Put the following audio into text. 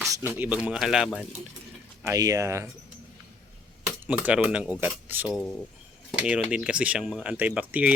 Ng ibang mga halaman ay magkaroon ng ugat. So, meron din kasi siyang mga antibacterial.